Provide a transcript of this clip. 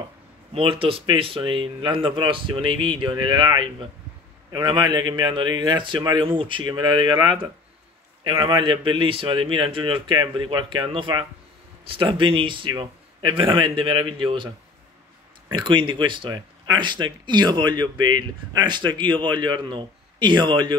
Molto spesso l'anno prossimo nei video, nelle live. È una maglia che mi hanno, ringrazio Mario Mucci che me l'ha regalata. È una maglia bellissima del Milan Junior Camp di qualche anno fa. Sta benissimo, è veramente meravigliosa. E quindi questo è hashtag io voglio Bale, hashtag io voglio Arnaud, io voglio.